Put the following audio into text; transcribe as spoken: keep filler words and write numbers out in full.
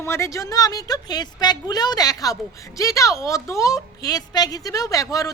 তোমাদের জন্য আমি একটু ফেস প্যাকগুলোও দেখাবো, যেটা অদৌ ফেস প্যাক হিসেবেও ব্যবহার।